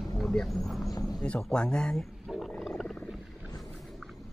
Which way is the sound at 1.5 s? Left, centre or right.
Centre.